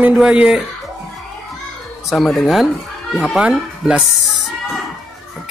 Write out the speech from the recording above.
Min 2Y sama dengan 18.